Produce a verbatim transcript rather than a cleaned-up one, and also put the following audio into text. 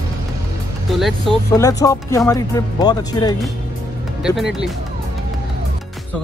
तो let's hope. So let's hope कि हमारी ट्रिप बहुत अच्छी रहेगी। डेफिनेटली।